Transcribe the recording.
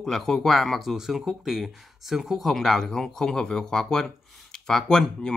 Là khôi qua, mặc dù xương khúc thì xương khúc hồng đào thì không không hợp với khóa quân, phá quân, nhưng.